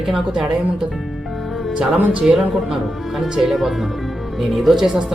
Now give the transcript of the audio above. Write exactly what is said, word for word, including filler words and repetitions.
నాకు తేడా ఏముంటుంది? చాలామంది చేయాలనుకుంటున్నారు, కానీ చేయలేకపోతున్నారు. నేను ఏదో చేసేస్తాను.